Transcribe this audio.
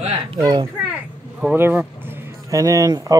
Or whatever. And then I'll